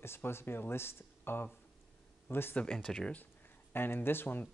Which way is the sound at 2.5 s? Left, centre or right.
Centre.